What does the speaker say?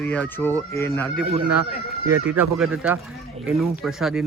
રહ્યા છો એ નારદીપુરના જે તીતા ભગત હતા એનું પ્રસાદીનું.